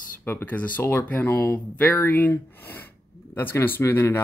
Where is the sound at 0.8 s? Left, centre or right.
Left.